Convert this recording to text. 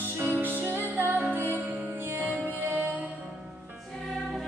Przykrzy na tym niebie.